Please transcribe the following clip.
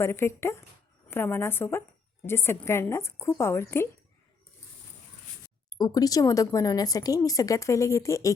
Perfect प्रमाणासोबत, जे सगळ्यांनाच खूप आवडतील. उकडीचे मोदक बनवण्यासाठी मी सगळ्यात पहिले घेते 1.